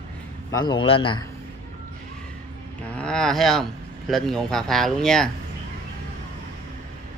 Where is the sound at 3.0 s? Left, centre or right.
Centre.